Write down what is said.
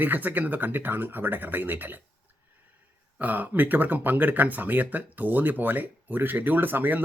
പരിഹസിക്കുന്നത് കണ്ടിട്ടാണ് അവരുടെ ഹൃദയം നീറ്റൽ. മിക്കവർക്കും പങ്കെടുക്കാൻ സമയത്ത് തോന്നിയ പോലെ ഒരു ഷെഡ്യൂൾഡ് സമയം.